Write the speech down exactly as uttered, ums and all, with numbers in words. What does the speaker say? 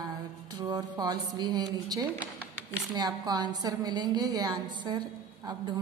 True और false भी है नीचे। इसमें आपको आंसर मिलेंगे, ये आंसर आप ढूंढ।